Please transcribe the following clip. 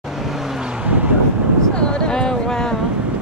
Oh, wow.